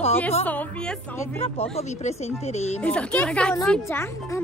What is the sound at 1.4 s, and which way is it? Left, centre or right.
A woman's voice, left.